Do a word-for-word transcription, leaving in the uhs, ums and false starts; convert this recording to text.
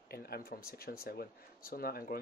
And I'm from section seven. So now I'm going.